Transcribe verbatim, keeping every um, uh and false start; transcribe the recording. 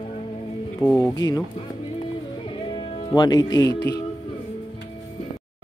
Pogi, no? one eight eighty.